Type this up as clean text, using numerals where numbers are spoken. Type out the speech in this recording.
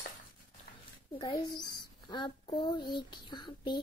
Guys आपको एक यहाँ पे।